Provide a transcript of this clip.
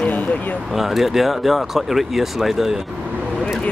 The ear. They are called red ear slider. Yeah. Red ear.